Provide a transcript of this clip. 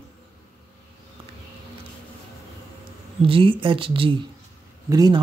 GHG, green.